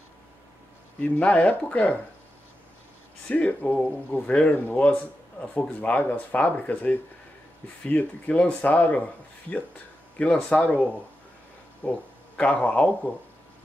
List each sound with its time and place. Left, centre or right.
1.0 s speech: centre
3.3 s speech: centre